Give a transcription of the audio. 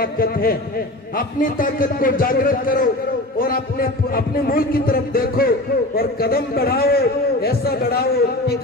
ताकत है। अपनी ताकत को जागृत करो और अपने अपने मूल की तरफ देखो और कदम बढ़ाओ, ऐसा बढ़ाओ कि।